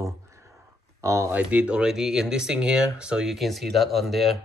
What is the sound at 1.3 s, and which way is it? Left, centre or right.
Speech, centre.